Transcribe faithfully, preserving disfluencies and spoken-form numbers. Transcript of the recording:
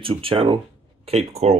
YouTube channel, Cape Coral.